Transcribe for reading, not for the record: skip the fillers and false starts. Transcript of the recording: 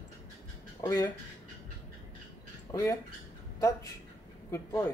Over here. Over here. Touch. Good boy.